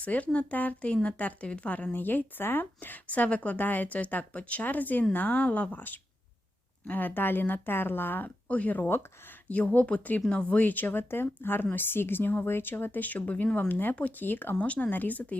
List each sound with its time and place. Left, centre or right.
0.0 s speech: left
1.9 s speech: left
3.1 s speech: left
5.7 s speech: left
8.4 s speech: left
10.6 s speech: left
13.7 s speech: left
14.6 s speech: left